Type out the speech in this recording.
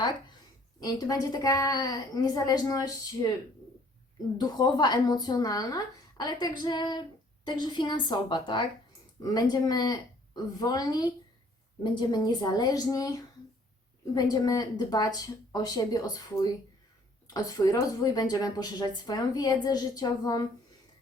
I to będzie taka niezależność duchowa, emocjonalna, ale także finansowa, tak? Będziemy wolni, będziemy niezależni, będziemy dbać o siebie, o swój rozwój, będziemy poszerzać swoją wiedzę życiową.